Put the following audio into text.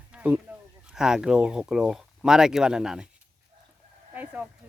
5 กิโล 6 กิโล มาได้กี่วันแล้วนานี่ ได้สองคื